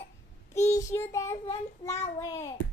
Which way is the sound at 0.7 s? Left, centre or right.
Centre.